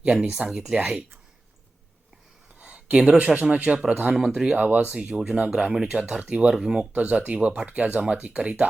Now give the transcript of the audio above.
यांनी सांगितले आहे. केंद्र शासनाच्या प्रधानमंत्री आवास योजना ग्रामीणच्या धर्तीवर विमुक्त जाती व भटक्या जमातीकरिता.